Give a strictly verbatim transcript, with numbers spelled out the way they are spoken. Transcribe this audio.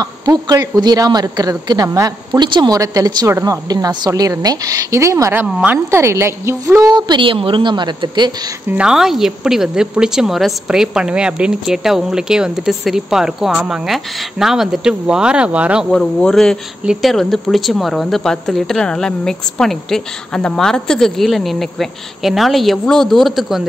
பூக்கள் உதிராமல் இருக்கிறதுக்கு நம்ம புளிச்ச மோரை தெளித்து விடணும் அப்படின்னு நான் சொல்லியிருந்தேன். இதே மாதிரி மண் தரையில் இவ்வளோ பெரிய முருங்கை மரத்துக்கு நான் எப்படி வந்து புளிச்ச மோரை ஸ்ப்ரே பண்ணுவேன் அப்படின்னு கேட்டால் உங்களுக்கே வந்துட்டு சிரிப்பாக இருக்கும். ஆமாங்க, நான் வந்துட்டு வார வாரம் ஒரு ஒரு லிட்டர் வந்து புளிச்ச மோரை வந்து பத்து லிட்டரை நல்லா மிக்ஸ் பண்ணிவிட்டு அந்த மரத்துக்கு கீழே நின்றுக்குவேன். என்னால் எவ்வளோ தூரத்துக்கு வந்து